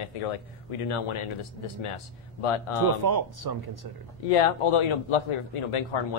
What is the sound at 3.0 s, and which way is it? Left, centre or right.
Speech, right.